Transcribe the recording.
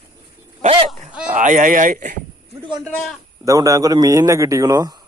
ആയി ആയി ആയി. ഇതുകൊണ്ട് ഞങ്ങൾക്കൊരു മീനിനെ കിട്ടിക്കണോ.